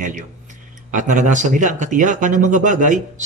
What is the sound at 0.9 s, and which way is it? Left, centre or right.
Speech, right.